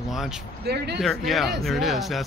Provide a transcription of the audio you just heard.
Launch. There it is. There, yeah, there it is. That's